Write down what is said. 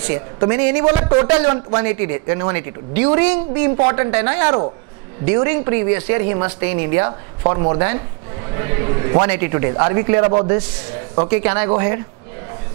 Year. तो मैंने ये नहीं बोला total 180 days, 182. During भी important है ना यार वो. During previous year he must stay in India for more than 182 days. Are we clear about this? Okay, can I go ahead?